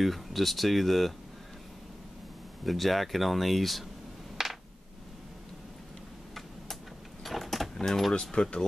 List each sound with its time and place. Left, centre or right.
0.0 s speech: centre
2.6 s speech: centre
4.4 s a sound: centre
7.2 s vehicle: centre
7.7 s keys jangling: centre
8.1 s speech: centre